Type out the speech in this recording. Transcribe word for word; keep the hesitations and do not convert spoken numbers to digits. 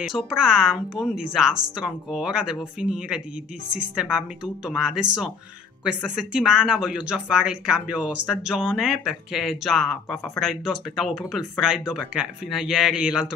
Sopra un po' un disastro ancora, devo finire di, di sistemarmi tutto, ma adesso questa settimana voglio già fare il cambio stagione perché già qua fa freddo, aspettavo proprio il freddo perché fino a ieri, l'altro